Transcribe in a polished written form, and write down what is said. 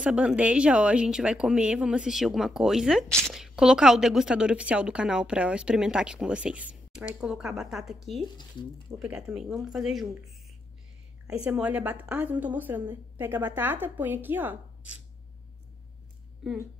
Essa bandeja, ó, a gente vai comer, vamos assistir alguma coisa. Colocar o degustador oficial do canal pra experimentar aqui com vocês. Vai colocar a batata aqui. Vou pegar também, vamos fazer juntos. Aí você molha a batata. Ah, não tô mostrando, né? Pega a batata, põe aqui, ó.